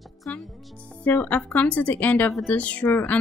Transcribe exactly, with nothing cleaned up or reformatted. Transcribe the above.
Come, so I've come to the end of this row, and